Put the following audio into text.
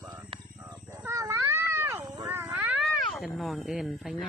แต่น้องเอิ้นพญา